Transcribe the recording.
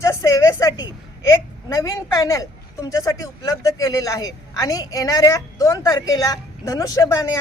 सेवेसाठी एक नवीन पॅनल तुमच्यासाठी उपलब्ध केलेला आहे आणि येणाऱ्या 2 तारखेला धनुष्यबाण.